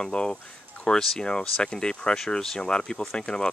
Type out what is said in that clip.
Low. Of course, you know, second day pressures, you know, a lot of people thinking about